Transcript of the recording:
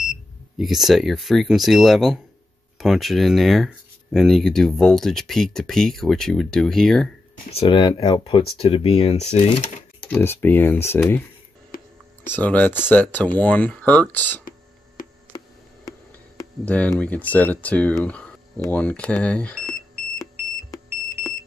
You can set your frequency level, punch it in there, and you could do voltage peak to peak, which you would do here. So that outputs to the BNC, this BNC. So that's set to 1 hertz. Then we can set it to 1K.